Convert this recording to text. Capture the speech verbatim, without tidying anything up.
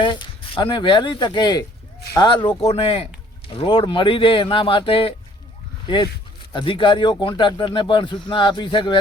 અને વહેલી તકે આ લોકોને રોડ મળી રહે એના માટે એ અધિકારીઓ, કોન્ટ્રાક્ટરને પણ સૂચના આપી છે કે.